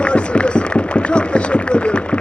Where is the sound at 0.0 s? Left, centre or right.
Left.